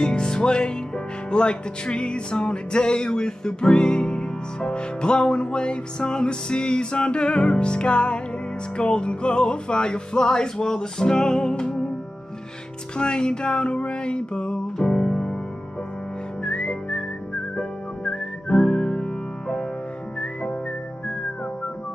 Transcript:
Sway like the trees on a day with the breeze, blowing waves on the seas under skies, golden glow, fireflies while the snow, it's playing down a rainbow.